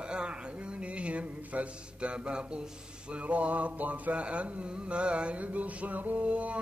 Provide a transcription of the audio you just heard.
أعينهم فاستبقوا الصراط فأنى يبصرون.